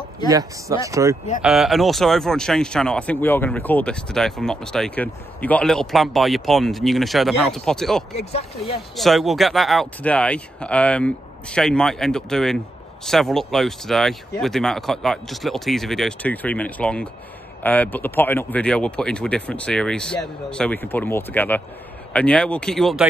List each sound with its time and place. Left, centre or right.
0.3 s speech: centre
1.4 s speech: centre
8.2 s speech: left
8.9 s speech: centre